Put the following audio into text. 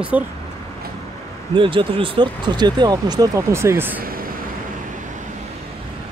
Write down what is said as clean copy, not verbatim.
Достор, 0704 47 64 68.